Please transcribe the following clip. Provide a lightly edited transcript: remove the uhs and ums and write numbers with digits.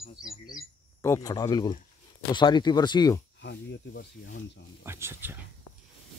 Top खड़ा बिल्कुल। तो सारी तिबरसी हो? हाँ जी, ये तिबरसी है। अच्छा।